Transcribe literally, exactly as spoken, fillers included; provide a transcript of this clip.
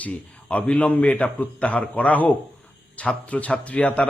অবিলম্বে এটা প্রত্যাহার করা হোক। ছাত্রছাত্রীরা তারা।